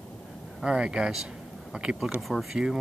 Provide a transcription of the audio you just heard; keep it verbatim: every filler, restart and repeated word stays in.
Alright guys, I'll keep looking for a few more.